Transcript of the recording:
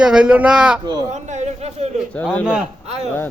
হইল না। না।